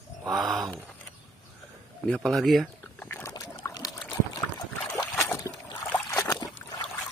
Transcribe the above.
Wow. Ini apa lagi ya?